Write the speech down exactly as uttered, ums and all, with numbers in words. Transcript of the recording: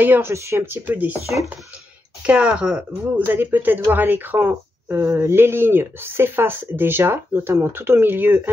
D'ailleurs, je suis un petit peu déçue, car vous allez peut-être voir à l'écran, euh, les lignes s'effacent déjà, notamment tout au milieu.